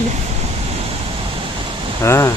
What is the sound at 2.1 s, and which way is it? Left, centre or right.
Speech, centre.